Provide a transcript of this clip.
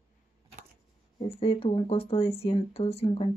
Este tuvo un costo de 150.